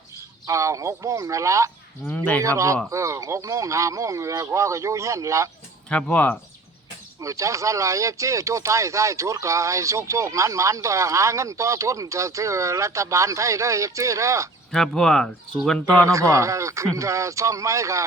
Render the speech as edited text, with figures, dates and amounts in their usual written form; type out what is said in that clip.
6 โมงนั่นละ อืมได้ครับพ่อ เออ 6 โมง 5 โมงเนี่ยพ่อก็อยู่เฮียนละ ครับพ่อ เออจังสันละ FC ตัวไทยท้ายสุดก็ให้โชคโชคหมันหมันตัวหาเงินต่อทุนจะซื้อรัฐบาลไทยเด้อ FC เด้อ ครับพ่อสู้กันต่อเนาะพ่อ ขึ้นก็ซ่องไม้ก็